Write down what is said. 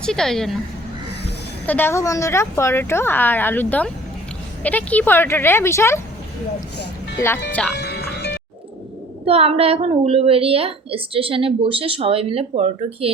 তো ওই জন্য। তো দেখো বন্ধুরা, পরোটা আর আলুর দম। এটা কি পরোটা রে বিশাল? লাচ্চা। তো আমরা এখন উলুবেড়িয়া স্টেশনে বসে সবাই মিলে পরোটা খেয়ে।